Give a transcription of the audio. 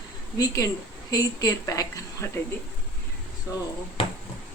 Weekend hair care pack అనమాట ఇది. So.